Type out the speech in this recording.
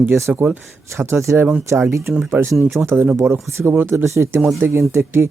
যে সকল ছাত্রছাত্রীরা এবং চাকরির জন্য প্রিপারেশন নিচ্ছ, তাদের জন্য বড় খুশি খবর হতে চলেছে। ইতিমধ্যে কিন্তু একটি।